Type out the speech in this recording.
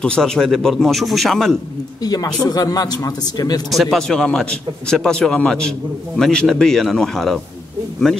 وصار شوية débordement، شوفوا شو عمل. هي مع sur un match معناتها سي كمال. C'est pas sur un match، c'est pas sur un match. مانيش نبي أنا نوحى، راهو مانيش.